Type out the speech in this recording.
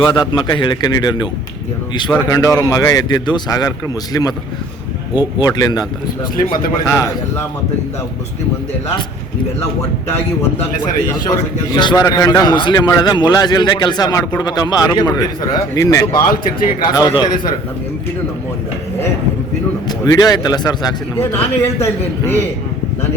ವಿವಾದಾತ್ಮಕ ಹೇಳಿಕೆ ನೀಡಿರಿ ನೀವು. ಈಶ್ವರ್ ಖಂಡ್ರೆ ಅವರ ಮಗ ಎದ್ದಿದ್ದು ಸಾಗರ್ ಮುಸ್ಲಿಂ ಮತ ಓಟ್ಲಿಂದ ಅಂತ. ಮುಸ್ಲಿಂ ಮತಗಳಿಂದ. ಎಲ್ಲ ಮತದಿಂದ, ಮುಸ್ಲಿಂ ಒಂದೇ ಅಲ್ಲ, ನೀವೆಲ್ಲ ಒಟ್ಟಾಗಿ ಒಂದಾಗಿ ಇಲ್ಲ ಸರ್, ಈಶ್ವರ ಖಂಡ ಮುಸ್ಲಿಂ ಮಾಡದ ಮುಲಾಜಿಲ್ದೆ ಕೆಲಸ ಮಾಡ್ಕೊಡ್ಬೇಕೆಂಬ ಆರೋಪ ಮಾಡ್ರಿ ಸರ್. ನಿನ್ನೆ. ಅದು ಬಹಳ ಚರ್ಚೆಗೆ ಗ್ರಾಸ ಆಗ್ತಾ ಇದೆ ಸರ್. ನಮ್ಮ ಎಂಪಿನೂ ನಮ್ಮವರಿದ್ದಾರೆ, ಎಂಪಿನೂ ನಮ್ಮ ವಿಡಿಯೋ ಆಯ್ತಲ್ಲ ಸರ್, ಸಾಕ್ಷಿ ನಮ್ಮ ಹತ್ರ. ನಾನೇ ಹೇಳ್ತಾ ಇಲ್ವೇನ್ರಿ? ನಾನು.